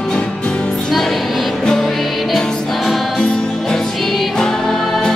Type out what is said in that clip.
S Marií projdem s nás rozžíhá.